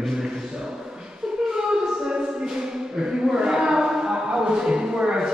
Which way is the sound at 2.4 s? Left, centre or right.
Centre.